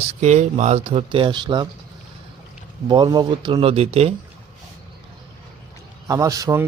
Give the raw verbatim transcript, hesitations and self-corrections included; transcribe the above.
আজকে মাছ ধরতে আসলাম ব্রহ্মপুত্র নদীতে। আমার সঙ্গে।